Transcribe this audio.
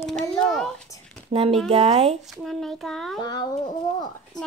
Balot. Namigay. Namigay. Balot.